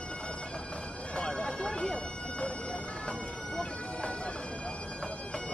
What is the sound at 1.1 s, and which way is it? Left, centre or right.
Bagpipes, left.